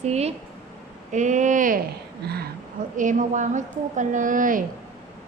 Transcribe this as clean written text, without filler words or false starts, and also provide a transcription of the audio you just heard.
สิ A เอา A มาวางไว้คู่กันเลย